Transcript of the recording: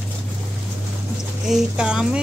ଏହି କାମେ।